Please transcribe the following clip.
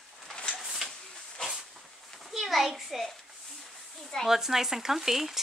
He likes it. Well, it's nice and comfy.